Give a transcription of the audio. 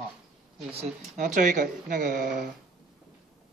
这是，然后最后一个那个。